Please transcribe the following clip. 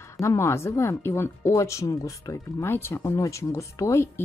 Намазываем, и он очень густой, понимаете? Он очень густой.